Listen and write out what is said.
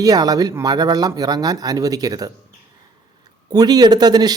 അളവിൽ മഴവെള്ളം ഇറങ്ങാൻ അനുവദിക്കരുത്. കുഴിയെടുത്തതിന്.